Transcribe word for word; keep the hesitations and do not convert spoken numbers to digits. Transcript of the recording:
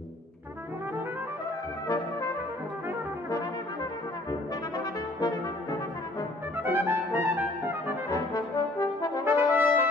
(no speech)